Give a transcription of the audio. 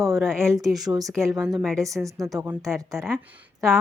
ಅವರ health issues, ಕೆಲವೊಂದು ಮೆಡಿಸಿನ್ಸ್ನ ತೊಗೊಳ್ತಾ ಇರ್ತಾರೆ.